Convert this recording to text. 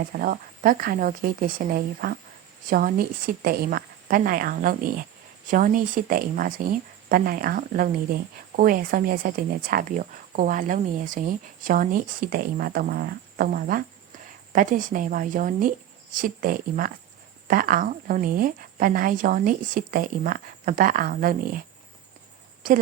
ကျတော့ဘတ်ခါနိုကေတေရှင်နေဖောင်ယောနိရှိတဲ့အိမဘတ်နိုင်အောင်လုပ်နေတယ်ယောနိရှိတဲ့အိမဆိုရင်ဘတ်နိုင်အောင်လုပ်နေတယ်ကိုယ့်ရဲ့ဆုံးဖြတ်ချက်တွေနဲ့ချပြီးတော့ကိုကလုပ်နေရဆိုရင်ယောနိရှိတဲ့အိမသုံးပါပါဘတ်တရှင်နေပါယောနိရှိတဲ့အိမဘတ်အောင်လုပ်နေတယ်ဘနိုင်ယောနိရှိတဲ့အိမမဘတ်အောင်လုပ်နေတယ်။ ဖြစ်။